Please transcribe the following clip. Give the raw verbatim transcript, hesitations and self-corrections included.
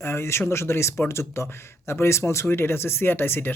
সুন্দর সুন্দর স্পটযুক্ত। তারপরে স্মল সুইট, এটা হচ্ছে সিয়াটাই সিডের।